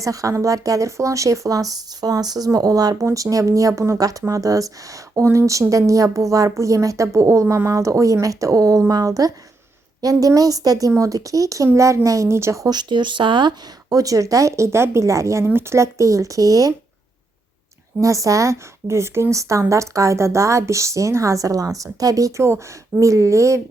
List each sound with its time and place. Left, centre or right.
0.0 s a woman's voice: right
12.6 s a woman's voice: right
15.4 s a woman's voice: right
18.0 s a woman's voice: right